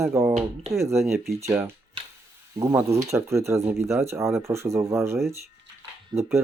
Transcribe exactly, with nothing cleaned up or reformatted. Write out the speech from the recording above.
To jedzenie, picie. Guma do żucia, której teraz nie widać, ale proszę zauważyć, dopiero.